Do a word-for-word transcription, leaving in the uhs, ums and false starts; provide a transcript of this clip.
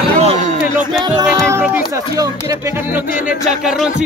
Te lo pego en la improvisación. Quiere pegar, no tiene chacarrón.